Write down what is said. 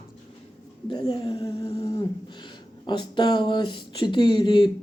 Да-да. Осталось 4.